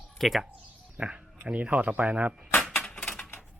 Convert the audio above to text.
เกะกะ อ่ะ อันนี้ถอดออกไปนะครับ